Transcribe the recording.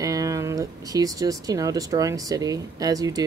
And he's just, you know, destroying city, as you do.